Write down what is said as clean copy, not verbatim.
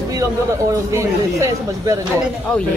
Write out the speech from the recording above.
We don't go to Orioles games. They play so much better now. Oh, yeah.